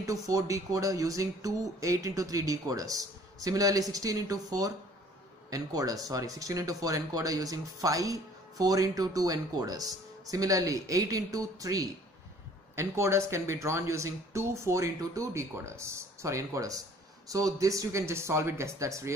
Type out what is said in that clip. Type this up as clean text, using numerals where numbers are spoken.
Into 4 decoder using 2 8 into 3 decoders. Similarly, 16 into 4 encoders, sorry, 16 into 4 encoder using 5 4 into 2 encoders. Similarly, 8 into 3 encoders can be drawn using 2 4 into 2 decoders, sorry, encoders. So this you can just solve it, guys. That's real.